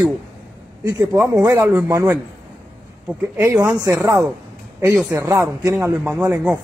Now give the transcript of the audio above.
Y que podamos ver a Luis Manuel. Porque ellos han cerrado, ellos cerraron, tienen a Luis Manuel en off.